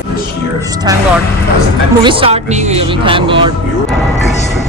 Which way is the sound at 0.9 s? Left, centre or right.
Centre.